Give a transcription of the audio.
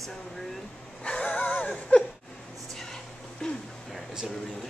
So rude. Let's do it. Alright, is everybody in there?